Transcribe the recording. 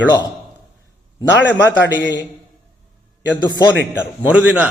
ನಾಳೆ ಮಾತಾಡಿ ಎಂದು ಫೋನ್ ಇಟ್ಟರು. ಮರುದಿನ.